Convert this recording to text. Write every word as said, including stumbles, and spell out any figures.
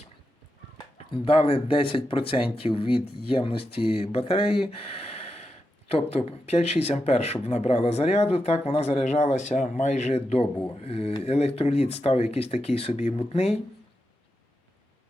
Дали десять відсотків від ємності батареї. Тобто п'ять-шість ампер, щоб набрала заряду, так вона заряджалася майже добу. Е, Електроліт став якийсь такий собі мутний.